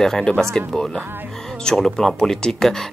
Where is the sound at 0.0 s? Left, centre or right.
Centre.